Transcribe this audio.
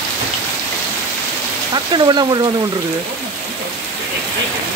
டக்குன்னு வெள்ளம் வந்து கொண்டு இருக்குது.